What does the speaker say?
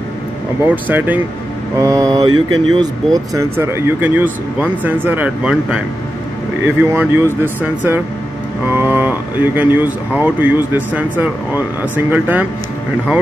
About setting, you can use both sensor. You can use one sensor at one time. If you want to use this sensor, you can use how to use this sensor on a single time, and how